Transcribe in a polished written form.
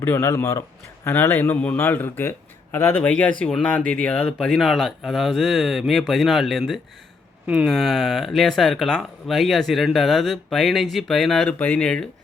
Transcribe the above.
எப்படி வேணாலும் மாறும். அதனால் இன்னும் 3 நாள் இருக்குது. அதாவது வைகாசி 1ஆம் தேதி, அதாவது 14, அதாவது மே 14லேருந்து லேசாக இருக்கலாம். வைகாசி 2, அதாவது 15, 16, 17.